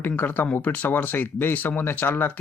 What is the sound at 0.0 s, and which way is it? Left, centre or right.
Speech, left.